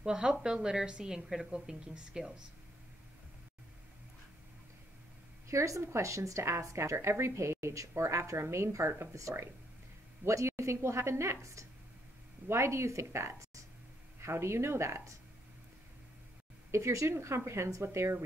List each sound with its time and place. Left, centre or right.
0.0 s a woman's voice: centre
5.5 s a woman's voice: right
10.2 s a woman's voice: right
14.2 s a woman's voice: right
16.7 s a woman's voice: right
17.8 s a woman's voice: right